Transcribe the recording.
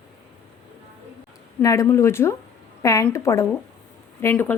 నడుము loose, pant పొడవు రెండు.